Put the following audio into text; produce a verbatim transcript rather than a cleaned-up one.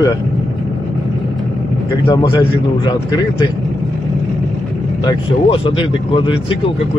Когда магазины уже открыты. Так все. О, смотри, ты квадрицикл какой.